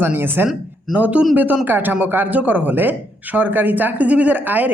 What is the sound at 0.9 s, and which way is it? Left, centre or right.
Speech, right.